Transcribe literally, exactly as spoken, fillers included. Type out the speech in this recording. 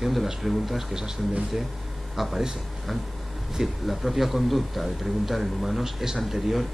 De las preguntas, que es ascendente, aparece. Es decir, la propia conducta de preguntar en humanos es anterior.